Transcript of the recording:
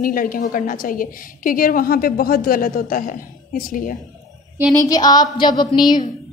लड़कियों को करना चाहिए, क्योंकि वहाँ पे बहुत गलत होता है, इसलिए। यानी कि आप जब अपनी।